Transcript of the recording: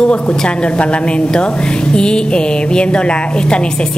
Estuvo escuchando el Parlamento y viendo esta necesidad.